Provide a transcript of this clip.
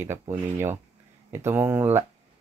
Kita po ninyo. Ito mong.